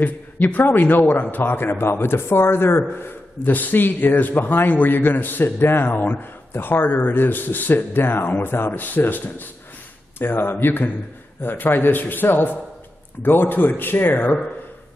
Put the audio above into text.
If you probably know what I'm talking about, but the farther the seat is behind where you're going to sit down, the harder it is to sit down without assistance. You can try this yourself. Go to a chair.